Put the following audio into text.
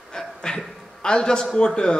I'll just quote.